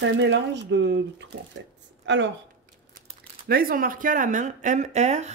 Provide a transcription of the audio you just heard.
C'est un mélange de tout en fait. Alors, là, ils ont marqué à la main MR.